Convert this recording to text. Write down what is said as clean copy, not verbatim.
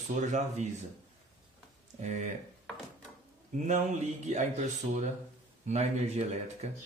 Já avisa. Não ligue a impressora na energia elétrica.